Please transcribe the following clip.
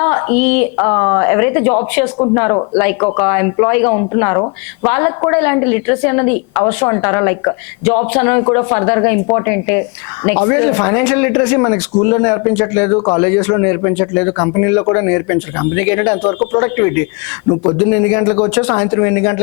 ఈ ఎవరైతే జాబ్ చేసుకుంటున్నారో, లైక్ ఒక ఎంప్లాయీగా ఉంటున్నారో, వాళ్ళకి కూడా ఇలాంటి లిటరసీ అన్నది అవసరం అంటారా? లైక్ జాబ్స్ అనేవి కూడా ఫర్దర్ గా ఇంపార్టెంటే. Obviously financial literacy మనకి స్కూల్లో నేర్పించట్లేదు, కాలేజెస్లో నేర్పించట్లేదు, కంపెనీల్లో కూడా నేర్పించరు. కంపెనీకి ఏంటంటే అంతవరకు ప్రొడక్టివిటీ. నువ్వు పొద్దున్న ఎన్ని గంటలకు వచ్చావు, సాయంత్రం ఎన్ని గంటలకు.